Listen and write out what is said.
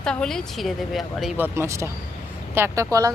তাহলেই ছিঁড়ে দেবে আবার এই বদমাসটা। তো একটা কলা।